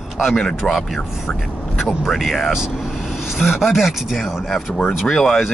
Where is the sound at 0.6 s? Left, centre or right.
Centre.